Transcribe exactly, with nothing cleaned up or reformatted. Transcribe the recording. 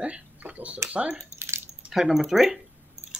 Okay, put those to the side. Pack number three.